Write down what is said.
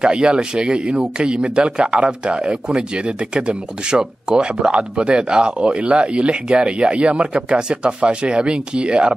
Ayaa la sheegay inuu ka yimid dalka Carabta ee kuna jeeda dekadda Muqdisho. Koox burcadbadeed ah oo ilaa iyo lix gaaraya ayaa markabkaasi qafaashay habeenkii ee.